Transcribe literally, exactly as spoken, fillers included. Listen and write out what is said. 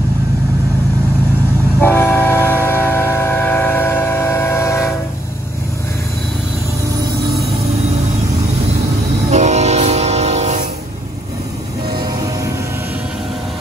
(no speech)